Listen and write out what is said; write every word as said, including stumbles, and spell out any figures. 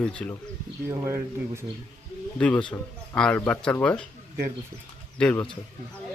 হয়েছিল? বিয়ে হওয়ার দুই বছর হলো। দুই বছর। আর বাচ্চার বয়স? দেড় বছর। দেড় বছর।